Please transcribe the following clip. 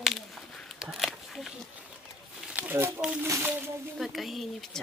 በቃ ይሄ ብቻ።